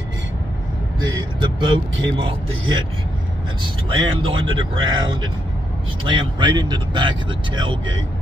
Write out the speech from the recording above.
The boat came off the hitch and slammed onto the ground and slammed right into the back of the tailgate.